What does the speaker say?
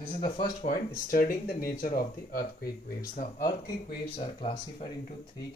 This is the first point, studying the nature of the earthquake waves. Now, earthquake waves are classified into three